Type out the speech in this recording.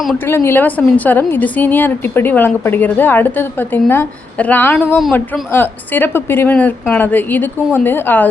முற்றிலும் இலவச மின்சாரம். இது சீனியாரிட்டி படி வழங்கப்படுகிறது. அடுத்தது பார்த்திங்கன்னா இராணுவம் மற்றும் சிறப்பு பிரிவினருக்கானது. இதுக்கும் வந்து.